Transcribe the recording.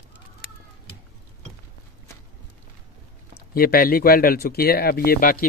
ये पहली कॉइल डल चुकी है। अब ये बाकी